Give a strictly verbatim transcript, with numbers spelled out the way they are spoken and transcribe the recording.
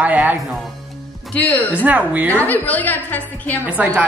Diagonal. Dude. Isn't that weird? Now we really gotta test the camera. It's like